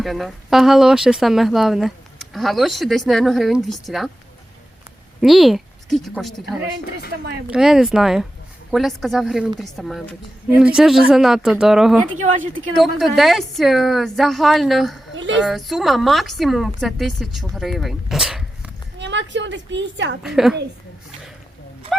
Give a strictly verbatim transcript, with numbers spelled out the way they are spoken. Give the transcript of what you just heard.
Вона. А галоші саме головне. Галоші десь, мабуть, гривень двісті, да? Ні, Скільки коштують галоші? Гривень триста має бути. то я не знаю. Коля сказав, гривень триста має бути. Ну це ж занадто дорого. Я таке бачив таке на Тобто базарі. десь е, загальна е, сума максимум це тисячу гривень. Ні, максимум десь п'ятдесят, десь.